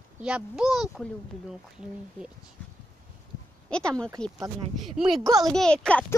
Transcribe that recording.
Я булку люблю клюеть. Это мой клип, погнали. Мы голуби, которые.